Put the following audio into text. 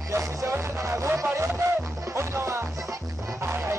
Y así se baila el Nanahué, pariente. Hoy nomás. Ay, ay,